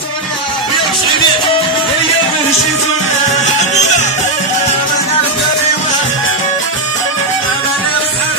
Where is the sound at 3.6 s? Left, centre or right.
Centre.